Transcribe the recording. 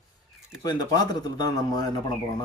இப்போ இந்த பாத்திரத்தில் தான் நம்ம என்ன பண்ண போகிறோம்னா,